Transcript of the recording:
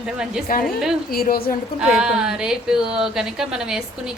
మంచి స్మెల్. ఈ రోజు వండుకుని రేపు కనుక మనం వేసుకుని.